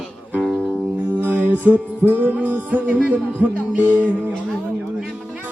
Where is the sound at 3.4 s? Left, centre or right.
Right.